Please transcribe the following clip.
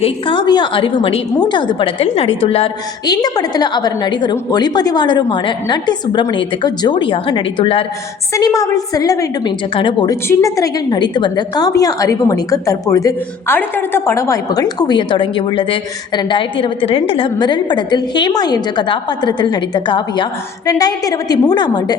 காவியா அறிவுமணி மூன்றாவது படத்தில் நடித்துள்ளார். இந்த படத்தில் அவர் நடிகரும் ஒளிப்பதிவாளருமான நட்டி சுப்பிரமணியத்துக்கு ஜோடியாக நடித்துள்ளார். சினிமாவில் செல்ல வேண்டும் என்ற கனவோடு சின்ன திரையில் நடித்து வந்த காவியா அறிவுமணிக்கு தற்பொழுது அடுத்தடுத்த பட வாய்ப்புகள் குவிய தொடங்கியுள்ளது. 2022 மிரள் படத்தில் ஹேமா என்ற கதாபாத்திரத்தில் நடித்த காவியா 2023ஆம் ஆண்டு